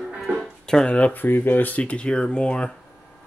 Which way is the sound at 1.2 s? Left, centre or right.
Left.